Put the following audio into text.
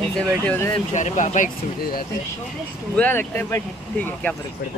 ऐसे बैठे होते हैं बेचारे पापा, एक छूटे जाते हैं, बुरा लगता है बट ठीक है, क्या फ़र्क पड़ता है।